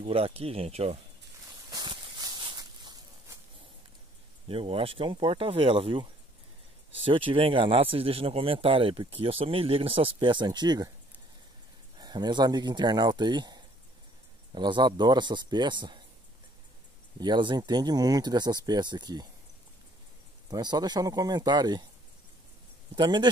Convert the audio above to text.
Segurar aqui, gente, ó. Eu acho que é um porta-vela, viu? Se eu tiver enganado, vocês deixam no comentário aí, porque eu sou meio leigo nessas peças antigas. As minhas amigas internautas aí, elas adoram essas peças. E elas entendem muito dessas peças aqui. Então é só deixar no comentário aí. E também deixa